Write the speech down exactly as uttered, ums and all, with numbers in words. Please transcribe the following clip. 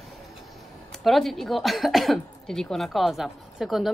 Però ti dico, ti dico una cosa, secondo